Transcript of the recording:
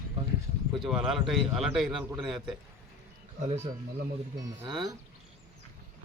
కొంచెం వాళ్ళు అలర్ట్ అయ్యారు అనుకుంటున్నాను అయితే. కాలేదు సార్, మళ్ళీ మొదటికే ఉంది. ఆ?